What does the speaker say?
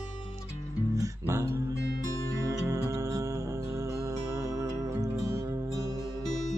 มา